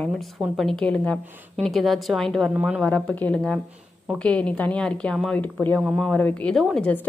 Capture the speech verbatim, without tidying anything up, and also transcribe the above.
Minutes phone பண்ணி கேளுங்க. இன்றைக்கி ஏதாச்சும் வாங்கிட்டு வரணுமான்னு வரப்போ கேளுங்க. ஓகே, நீ தனியாக இருக்கியா, அம்மா வீட்டுக்கு போறியா, உங்கள் அம்மா வர வைக்க, ஏதோ ஒன்று ஜஸ்ட்.